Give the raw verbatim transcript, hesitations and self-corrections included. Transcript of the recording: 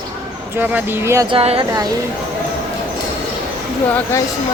જો આમાં દિવ્યા જાય ડાઈ. જો આ ગાઈસ.